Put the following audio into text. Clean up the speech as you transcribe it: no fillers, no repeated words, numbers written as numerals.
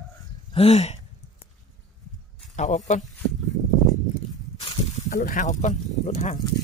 เฮ้ย เอาออกก่อน เอารถห่างออกก่อน รถห่าง